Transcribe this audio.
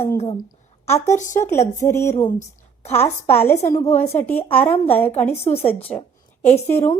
संगम. आकर्षक luxury rooms, खास palace अनुभवासाठी आरामदायक आणि सुसज्ज AC room.